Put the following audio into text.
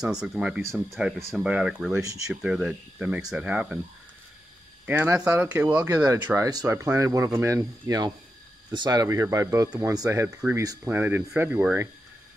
Sounds like there might be some type of symbiotic relationship there that makes that happen. And I thought, okay, well, I'll give that a try. So I planted one of them in, you know, the side over here by both the ones I had previously planted in February.